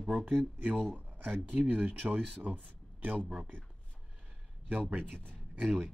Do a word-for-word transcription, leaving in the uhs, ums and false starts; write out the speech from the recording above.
Broken, it will uh, give you the choice of jailbreak it. Jailbreak it. Anyway.